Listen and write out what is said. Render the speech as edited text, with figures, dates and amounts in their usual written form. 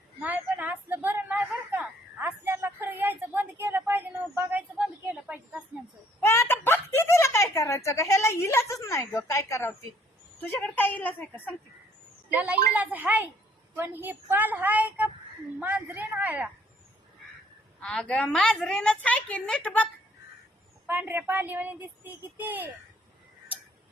नाही, पण असलं बरं नाही बरं का. असल्याला खरं यायचं बंद केलं पाहिजे ना, बघायचं बंद केलं पाहिजे असल्यांचं. पण आता बघते तिला काय करायचं ग, ह्याला इलाजच नाही ग, काय करावं ती. तुझ्याकडे काय इलाज आहे का सांगते? त्याला इलाज हाय, पण ही पाल हाय का मांजरीन हाय? अगं मांजरीनच आहे की, नीट बघ. पांढऱ्या पालीवानी दिसते किती.